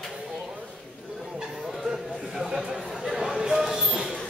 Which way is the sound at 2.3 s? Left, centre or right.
Centre.